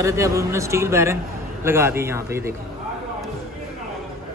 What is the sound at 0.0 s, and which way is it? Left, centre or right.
Speech, centre.